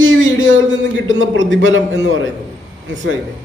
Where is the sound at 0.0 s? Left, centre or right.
Right.